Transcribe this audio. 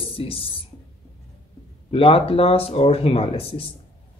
Blood loss or hemolysis.